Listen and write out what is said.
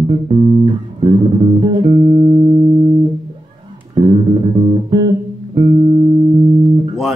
One.